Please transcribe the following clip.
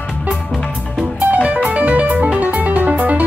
(no speech)